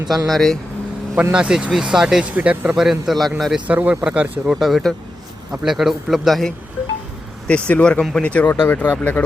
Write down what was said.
चालणारे 50 HP, 60 HP ट्रॅक्टरपर्यंत लागणारे सर्व प्रकारचे रोटाव्हेटर आपल्याकडे उपलब्ध आहे. ते सिल्वर कंपनीचे रोटाव्हेटर आपल्याकडे.